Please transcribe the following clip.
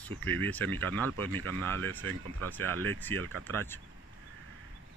Suscribirse a mi canal, pues mi canal es encontrarse Alexi el Catracho.